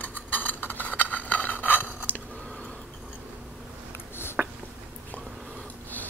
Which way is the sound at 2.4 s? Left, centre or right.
Left.